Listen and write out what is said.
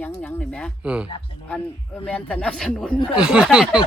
หยังนี่แหม อันแม่นสนับสนุน